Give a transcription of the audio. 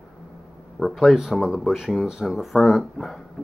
Replaced some of the bushings in the front.